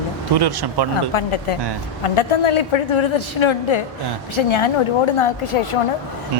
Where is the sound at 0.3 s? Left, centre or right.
Right.